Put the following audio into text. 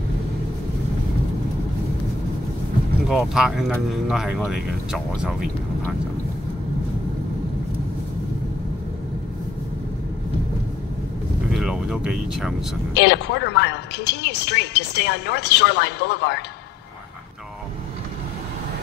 咁嗰個 park 應該喺我哋嘅左手邊個 park 就。呢條路都幾暢順。 In a quarter mile, continue straight to stay on North Shoreline Boulevard. 行多。